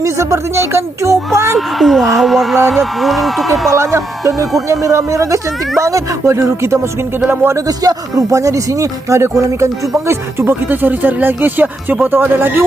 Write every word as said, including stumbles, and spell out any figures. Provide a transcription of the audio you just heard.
Ini sepertinya ikan cupang. Wah, warnanya kuning tuh kepalanya dan ekornya merah-merah guys, cantik banget. Waduh, kita masukin ke dalam wadah guys ya. Rupanya di sini ada kolam ikan cupang guys. Coba kita cari-cari lagi guys ya. Siapa tahu ada lagi.